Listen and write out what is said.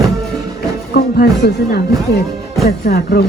กองพันสวนสนามที่ 7 จัดจากโรง